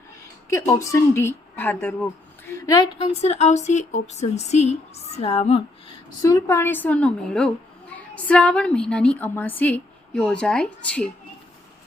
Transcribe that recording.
કે option D Bhadarvo. Right answer આવશે option C Shravan. શૂલપાણેશ્વરનો મેળો શ્રાવણ મહિનાની અમાસે યોજાય છે.